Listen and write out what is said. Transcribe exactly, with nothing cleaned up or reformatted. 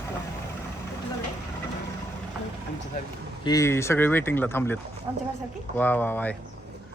ही सगळे वेटिंगला थांबलेत. आमच्या घरासारखी. वा वा वा.